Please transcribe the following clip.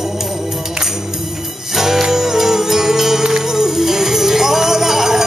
All right.